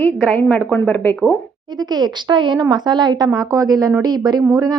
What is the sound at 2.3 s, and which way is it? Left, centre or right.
Speech, right.